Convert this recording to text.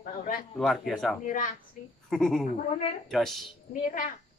Luar biasa. Nira asli. Jos. Nira.